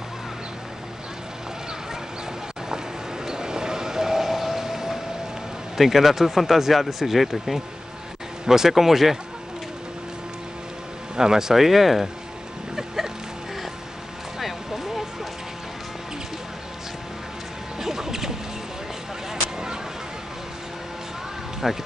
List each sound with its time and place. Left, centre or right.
3.3 s train: right
5.8 s speech: centre
11.1 s speech: centre
11.6 s speech: centre
12.7 s a sound: centre
14.4 s music: centre
17.7 s a sound: centre
21.6 s speech: centre